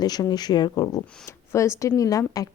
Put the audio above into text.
সঙ্গে শেয়ার করব। ফার্স্টে নিলাম এক।